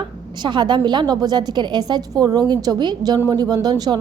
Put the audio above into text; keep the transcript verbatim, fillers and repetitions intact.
শাহাদা মিলা, নবজাতকের এসআইজ ফোর রঙিন ছবি, জন্ম নিবন্ধন সনদ।